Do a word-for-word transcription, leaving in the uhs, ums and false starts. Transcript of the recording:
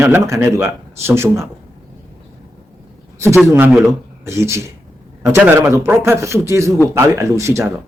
လက်မခံတဲ့သူကဆုံးရှုံးတာပေါ့။ဆုကျေးဇူးငါးမျိုးလုံးအရေးကြီးတယ်။နောက်ကျမ်းစာထဲမှာဆို prophet ဆုကျေးဇူးကိုတာ၍အလိုရှိကြတော့။